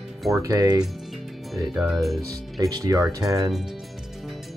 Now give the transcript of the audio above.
4K, it does HDR10.